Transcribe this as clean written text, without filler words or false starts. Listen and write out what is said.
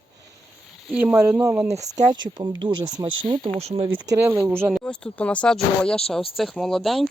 І маринованих з кетчупом дуже смачні, тому що ми відкрили вже. Ось тут понасаджувала я ще ось цих молоденьких.